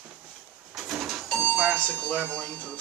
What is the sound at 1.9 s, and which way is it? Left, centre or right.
Speech, left.